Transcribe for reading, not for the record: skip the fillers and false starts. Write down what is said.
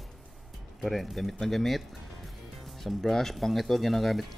Ito rin, gamit na gamit. Isang brush, pang ito ginagamit.